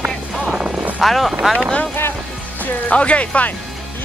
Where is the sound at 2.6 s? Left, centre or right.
Left.